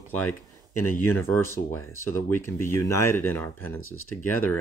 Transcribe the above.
Like in a universal way, so that we can be united in our penances together.